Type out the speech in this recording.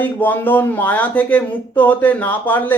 বন্ধন মায়া থেকে মুক্ত হতে না পারলে।